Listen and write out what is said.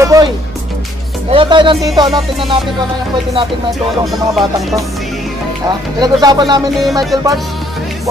Boy, kaya tayo nandito, ano, tingnan natin kung ano yung pwede natin maitulong sa mga batang to. Ha? Pinag-usapan namin ni Michael Barts.